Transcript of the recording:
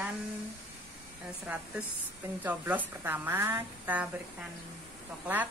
100 pencoblos pertama kita berikan coklat.